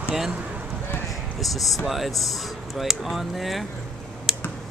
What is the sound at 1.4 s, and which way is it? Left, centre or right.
Speech, centre.